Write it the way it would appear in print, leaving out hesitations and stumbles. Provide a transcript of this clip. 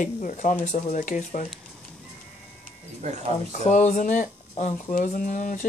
You better calm yourself with that cave spider. You better calm I'm yourself. closing it. I'm closing it on the.